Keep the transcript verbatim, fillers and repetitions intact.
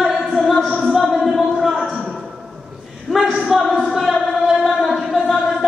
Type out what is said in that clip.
Нашу з вами демократію. Ми ж з вами стояли на майданах і казали.